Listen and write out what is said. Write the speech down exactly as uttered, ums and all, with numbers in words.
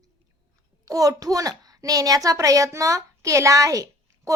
कोठून नेण्याचा प्रयत्न केला आहे.